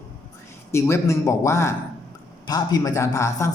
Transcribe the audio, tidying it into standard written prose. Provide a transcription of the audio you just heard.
อีกเว็บหนึ่งบอกว่า พระพิมพ์อาจารย์พาสร้าง